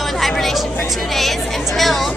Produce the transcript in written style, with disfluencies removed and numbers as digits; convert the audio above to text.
In hibernation for 2 days until